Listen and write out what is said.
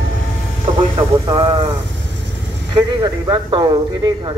Tabui sa bo sa. Thini kani ban tow, thini kani.